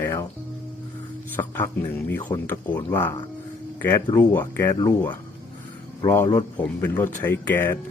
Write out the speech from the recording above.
แล้ว สักพักหนึ่งมีคนตะโกนว่า แก๊สรั่ว แก๊สรั่ว เพราะรถผมเป็นรถใช้แก๊ส